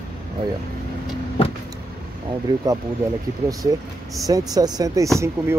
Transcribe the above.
Olha. Vamos abrir o capô dela aqui pra você. 165 mil.